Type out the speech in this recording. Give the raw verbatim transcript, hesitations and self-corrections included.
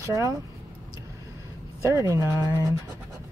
Round. thirty-nine.